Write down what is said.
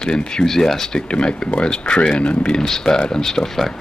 Enthusiastic to make the boys train and be inspired and stuff like.